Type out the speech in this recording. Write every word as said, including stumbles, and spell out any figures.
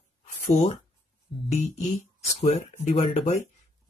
Four D E square divided by.